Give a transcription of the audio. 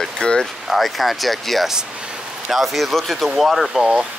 Good. Eye contact, yes. Now, if he had looked at the water bowl,